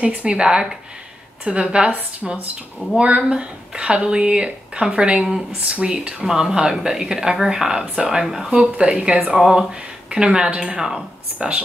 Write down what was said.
Takes me back to the best, most warm, cuddly, comforting, sweet mom hug that you could ever have. So I hope that you guys all can imagine how special.